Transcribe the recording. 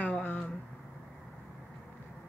How.